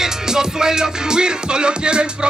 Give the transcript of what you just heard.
No suelo fluir, solo quiero improvisar.